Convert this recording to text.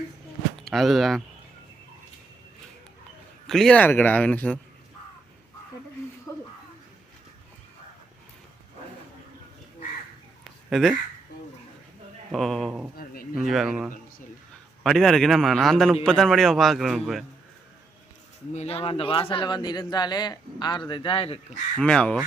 அதுதான் கிளியராக இருக்குடா வினுசு. எது? ஓ, இஞ்சி பாருங்க, வடிவா இருக்கு. என்னம்மா, நான் தான் இப்போ தான் வடிவா பார்க்குறேன் இப்போ. உண்மையிலே அந்த வாசல்ல வந்து இருந்தாலே ஆறுது இதாக இருக்கும். உண்மையாவோ?